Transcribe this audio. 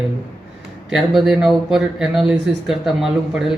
ત્યારબાદ એના ઉપર એનાલિસિસ કરતાં માલુમ પડેલ.